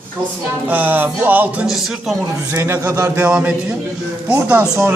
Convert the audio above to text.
Bu 6. sırt omuru düzeyine kadar devam ediyor. Buradan sonra